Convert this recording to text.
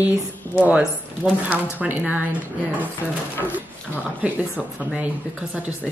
These was £1.29. Yeah, I love them. Oh, I picked this up for me because I just